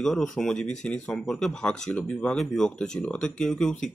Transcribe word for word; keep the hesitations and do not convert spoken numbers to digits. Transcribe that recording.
ও শ্রমজীবী শ্রেণীর সম্পর্কে ভাগ ছিল, বিভাগে বিভক্ত ছিল। অর্থাৎ কেউ কেউ।